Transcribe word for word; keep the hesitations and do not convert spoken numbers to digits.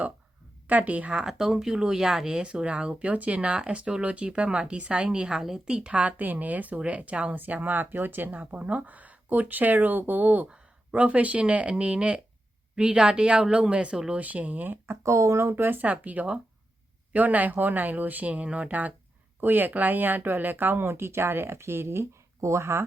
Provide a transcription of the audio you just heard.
ကတ်တွေဟာအသုံးပြုလို့ရတယ်ဆိုတာကိုပြောချင်တာ။ Astrology ဘက်မှာဒီ sign တွေဟာလည်းသိထားသင့်တယ်ဆိုတဲ့အကြောင်းကိုဆရာမကပြောချင်တာပေါ့နော်ကို tarot ကို professional အနေနဲ့ reader တယောက်လုပ်မယ်ဆိုလို့ရှိရင်အကုန်လုံးတွဲဆက်ပြီးတော့ပြောနိုင်ဟောနိုင်လို့ရှိရင်တော့ဒါကိုယ့်ရဲ့ client အတွက်လည်းကောင်းမွန်တိကျတဲ့အဖြေတွေကိုဟာ။